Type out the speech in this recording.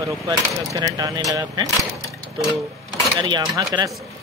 Proper इसका current आने लगा फ्रेंड। तो अगर यामाहा क्रश।